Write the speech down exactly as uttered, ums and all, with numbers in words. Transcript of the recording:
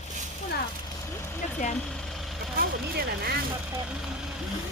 ผู้เรา จักแสน กะเพราก็มีเด้อล่ะนะ